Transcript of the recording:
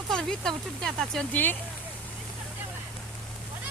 Vita, tu ta chen di.